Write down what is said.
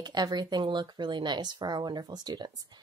Everything look really nice for our wonderful students.